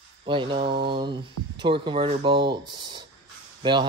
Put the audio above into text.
Waiting on torque converter bolts, bell.